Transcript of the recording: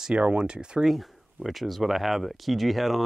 CR123, which is what I have the Kiji head on.